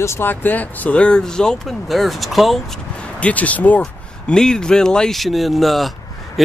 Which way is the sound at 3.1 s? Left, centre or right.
Left.